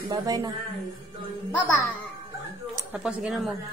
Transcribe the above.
Bye-bye na. Bye-bye. Tapos, gano'n mo.